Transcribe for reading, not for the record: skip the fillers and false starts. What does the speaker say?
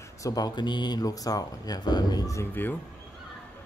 So balcony looks out, you have an amazing view.